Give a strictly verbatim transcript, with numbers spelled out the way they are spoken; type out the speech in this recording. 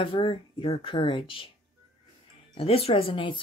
Your courage. Now this resonates